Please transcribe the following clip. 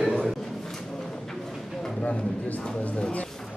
Branimir 229.